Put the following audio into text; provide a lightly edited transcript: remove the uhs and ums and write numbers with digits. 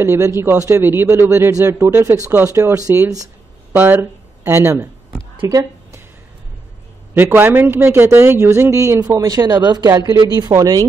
Labour की cost है, variable overheads है, total fix cost है और sales per annum है। ठीक है, रिक्वायरमेंट में कहते हैं using the information above calculate the following.